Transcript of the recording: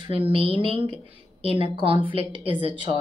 Remaining in a conflict is a choice.